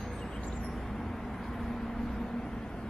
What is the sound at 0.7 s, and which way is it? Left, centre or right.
Vehicle, centre.